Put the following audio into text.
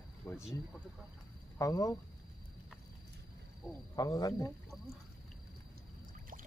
뭐지? 방어? 방어 같네.